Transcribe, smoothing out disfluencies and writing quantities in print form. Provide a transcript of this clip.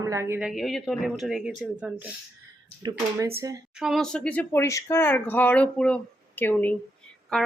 লাগিয়ে লাগিয়ে ওই যে তোর লেবুটা রেখেছি ওইখানটা একটু কমেছে। সমস্ত কিছু পরিষ্কার, আর ঘরও পুরো কেউ নেই। কারণ।